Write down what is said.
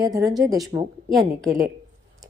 धनंजय देशमुख यांनी केले.